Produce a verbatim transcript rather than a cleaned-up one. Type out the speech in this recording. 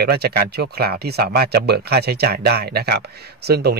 ราชการชั่วคราวที่สามารถจะเบิกค่าใช้จ่ายได้นะครับซึ่งตรง